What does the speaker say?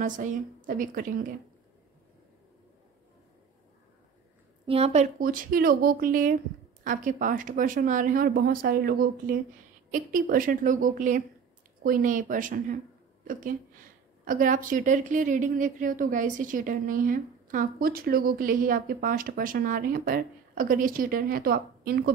चाहिए तभी करेंगे। यहाँ पर कुछ ही लोगों के लिए आपके पास्ट पर्सन आ रहे हैं और बहुत सारे लोगों के लिए 80% लोगों के लिए कोई नए पर्सन है। ओके, अगर आप चीटर के लिए रीडिंग देख रहे हो तो गाइस ये चीटर नहीं है। हाँ, कुछ लोगों के लिए ही आपके पास्ट पर्सन आ रहे हैं, पर अगर ये चीटर हैं तो आप इनको।